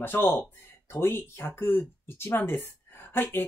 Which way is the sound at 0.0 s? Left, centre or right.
Left.